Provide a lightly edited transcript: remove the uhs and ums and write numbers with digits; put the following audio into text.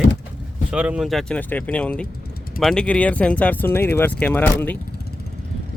Showroom నుంచి వచ్చిన స్టెప్నే ఉంది. బండికి రియర్ సెన్సార్స్ ఉన్నాయి, రివర్స్ కెమెరా ఉంది.